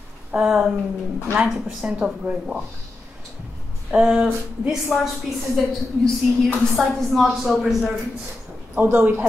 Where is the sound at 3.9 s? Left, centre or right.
Centre.